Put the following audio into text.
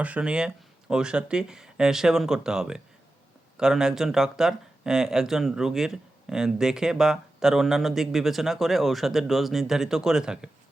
নিয়ে ঔষধটি সেবন করতে হবে, কারণ একজন ডাক্তার একজন রোগীর দেখে বা তার অন্যান্য দিক বিবেচনা করে ঔষধের ডোজ নির্ধারিত করে থাকে।